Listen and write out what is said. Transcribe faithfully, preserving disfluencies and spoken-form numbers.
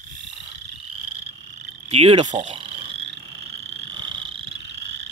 Beautiful.